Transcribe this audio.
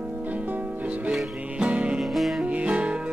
Is within you.